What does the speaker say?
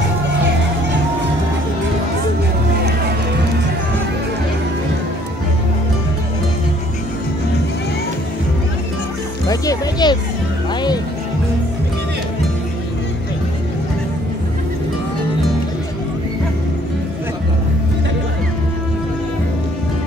Baik, Cik, baik, Cik. Baik.